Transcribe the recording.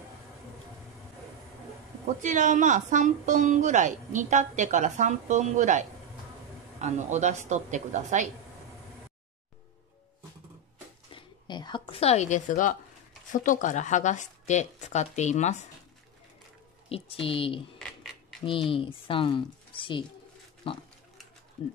こちらは3分ぐらい、煮立ってから3分ぐらい、お出汁取ってください。白菜ですが、外から剥がして使っています。1、2、3、4、